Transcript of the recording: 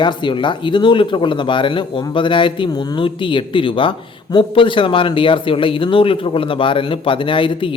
DRC ഉള്ള 200 litre കൊള്ളുന്ന ബാരലിന് 9,308 രൂപ. 30% DRC ഉള്ള 200 ലിറ്റർ കൊള്ളുന്ന ബാരലിന് 10,000.